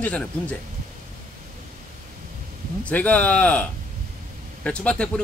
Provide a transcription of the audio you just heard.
분재잖아요, 분재. 제가 배추밭에 뿌린.